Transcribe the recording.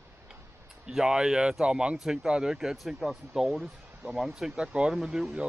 Ja, der er mange ting, der er det jo ikke alting, der er sådan dårligt. Der er mange ting, der er godt i mit liv. Jeg